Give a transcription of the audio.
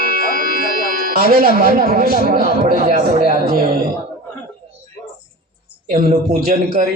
આવેલા મહાન પુરુષોને આપણે આજે એમનું પૂજન કરી.